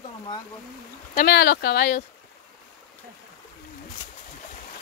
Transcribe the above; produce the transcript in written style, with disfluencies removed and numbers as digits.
También a los caballos.